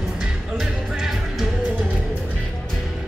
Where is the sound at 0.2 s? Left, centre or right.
Centre.